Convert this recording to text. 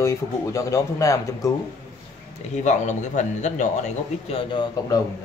Tôi phục vụ cho cái nhóm thuốc nam châm cứu. Hy vọng là một cái phần rất nhỏ này góp ích cho cộng đồng.